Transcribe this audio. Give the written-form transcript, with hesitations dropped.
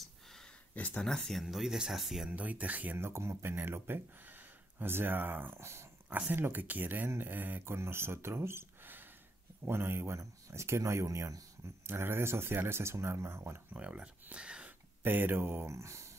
Están haciendo y deshaciendo y tejiendo como Penélope. O sea, hacen lo que quieren con nosotros. Bueno, y bueno, es que no hay unión. Las redes sociales es un arma, bueno, no voy a hablar. Pero.